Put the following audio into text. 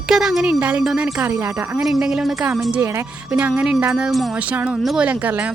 എനിക്കത് അങ്ങനെ ഉണ്ടായാലുണ്ടോയെന്ന് എനിക്കറിയില്ല കേട്ടോ. അങ്ങനെ ഉണ്ടെങ്കിലും ഒന്ന് കമൻറ്റ് ചെയ്യണേ. പിന്നെ അങ്ങനെ ഉണ്ടാകുന്നത് മോശമാണോ ഒന്നുപോലും എനിക്കറിയില്ല. ഞാൻ